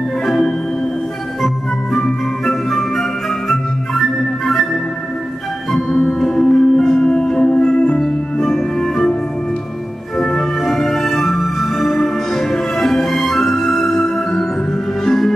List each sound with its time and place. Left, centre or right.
0.3 s organ: centre
2.4 s music: centre
5.7 s music: centre
10.1 s music: centre